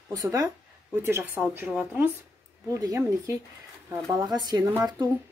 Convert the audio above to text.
Болса да өте жақсы алып жүріп жатырмыз. Бұл деген, мінекей, балаға сенім арту.